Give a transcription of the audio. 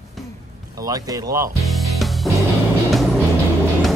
I like that a lot.